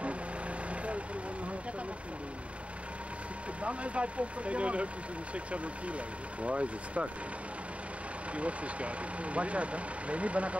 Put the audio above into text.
Dan is hy pomp They don't hope this is 600 kilos. Why is it stuck? You watch this guy before. Watch out, hè. Lê nie binnekant.